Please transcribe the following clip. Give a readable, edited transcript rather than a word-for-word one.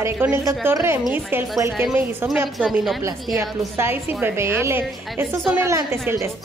Con el doctor Remis, que él fue el que me hizo mi abdominoplastía plus size y BBL. Estos son el antes y el después.